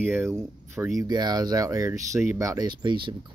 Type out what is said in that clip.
For you guys out there to see about this piece of equipment.